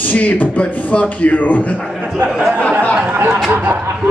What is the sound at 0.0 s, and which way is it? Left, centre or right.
Speech, left.